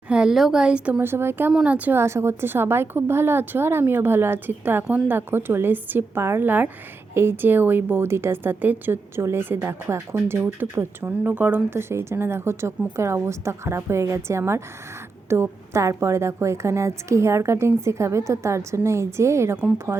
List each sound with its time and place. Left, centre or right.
0.1 s speech: centre
1.0 s a woman's voice: right
1.6 s a woman's voice: centre
2.0 s a woman's voice: right